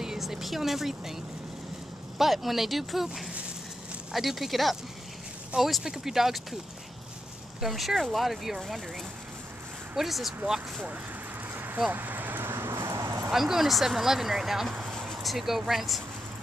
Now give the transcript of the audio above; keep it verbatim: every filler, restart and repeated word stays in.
They pee on everything. But when they do poop, I do pick it up. Always pick up your dog's poop. But I'm sure a lot of you are wondering, what is this walk for? Well, I'm going to seven eleven right now to go rent.